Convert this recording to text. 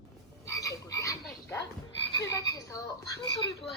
개구리 한 마리가 풀밭에서 황소를 보아.